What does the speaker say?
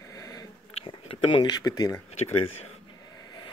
Că te mănânc și pe tine, ce crezi?